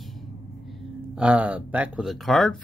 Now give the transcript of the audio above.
Back with a card.